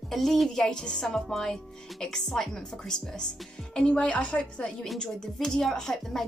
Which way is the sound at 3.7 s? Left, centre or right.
Left.